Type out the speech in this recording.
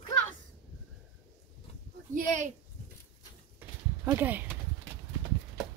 Klas. Yay. Okay.